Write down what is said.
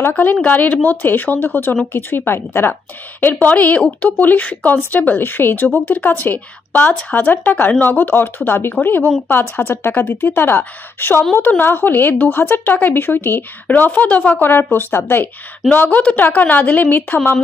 চলাকালীন গাড়ির মধ্যে সন্দেহজনক কিছুই পায়নি তারা। এরপরে উক্ত পুলিশ কনস্টেবল সেই যুবকদের কাছে 5,000 টাকার নগদ অর্থ দাবি করে এবং 5,000 টাকা দিতে তারা সম্মত না হলে 2,000 টাকায় বিষয়টি রফা দফা করার প্রস্তাব দেয়। নগদ টাকা না দিলে মিথ্যা মামলা।